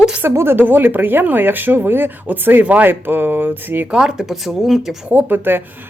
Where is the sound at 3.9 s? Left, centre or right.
Centre.